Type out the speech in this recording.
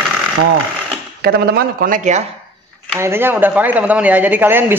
Oh, oke teman-teman, connect ya. Nah, intinya udah connect teman-teman ya. Jadi kalian bisa